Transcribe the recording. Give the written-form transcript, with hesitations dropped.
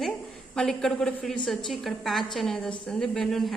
మళ్ళీ ఇక్కడ కూడా ఫ్రిల్స్ వచ్చి ఇక్కడ ప్యాచ్ అనేది వస్తుంది. బెలూన్.